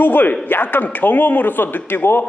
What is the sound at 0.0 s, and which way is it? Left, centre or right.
A man's voice, left.